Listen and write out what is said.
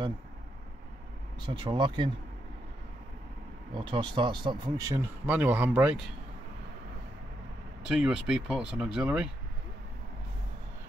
Central locking, auto start stop function, manual handbrake, two USB ports and auxiliary.